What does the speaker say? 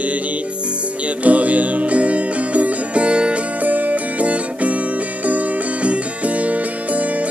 Nic nie powiem.